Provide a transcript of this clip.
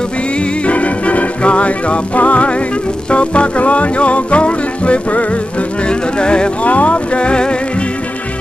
Be. Skies are fine, so buckle on your golden slippers. This is the day of days.